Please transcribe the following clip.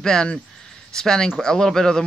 Been spending a little bit of the